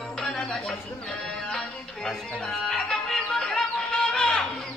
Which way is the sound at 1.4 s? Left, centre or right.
Centre.